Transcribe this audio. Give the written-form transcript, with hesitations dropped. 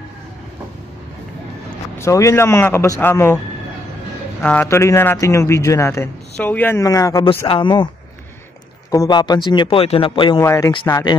So yun lang mga kabos amo. Tuloy na natin yung video natin. So yan mga kabos amo, kung mapapansin nyo po, ito na po yung wirings natin.